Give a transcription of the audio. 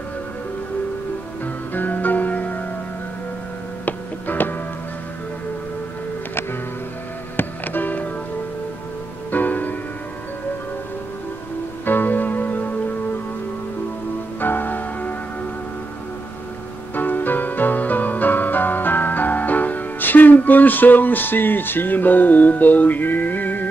千般相思似毛毛雨。